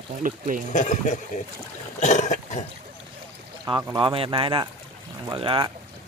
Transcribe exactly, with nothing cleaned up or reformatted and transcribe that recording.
Con đực liền. Đó, con đó mấy anh nái đó, con bự đó.